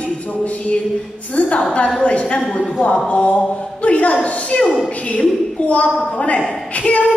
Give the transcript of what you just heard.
曲中心，指导单位是咱文化部，对咱秀琴歌剧团的肯。